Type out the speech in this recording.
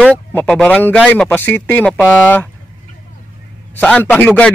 Mapa barangay, mapa city, mapa saan pang lugar.